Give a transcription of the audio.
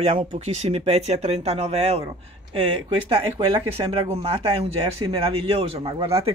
Abbiamo pochissimi pezzi a 39 euro. Questa è quella che sembra gommata, è un jersey meraviglioso, ma guardate.